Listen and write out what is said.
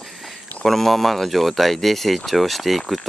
このままの状態で成長していくと。